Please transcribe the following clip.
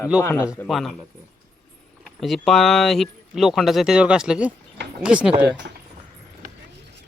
लोखंडाचं पाना. म्हणजे पाना ही लोखंडाचं, त्याच्यावर घासलं की खिस निघतोय.